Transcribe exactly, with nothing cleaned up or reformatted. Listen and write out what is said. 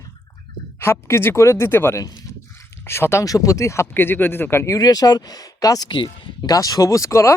Half KG করে দিতে পারেন, শতাংশ প্রতি হাফ কেজি করে দিতে পারেন। কারণ ইউরিয়া সার কাজ কি? গাছ সবুজ করা।